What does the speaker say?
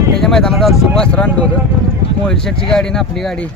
त्याच्या मैदानात आलतो, वासरं आणलं होतं. मोहिल शेटची गाडी आणि आपली गाडी.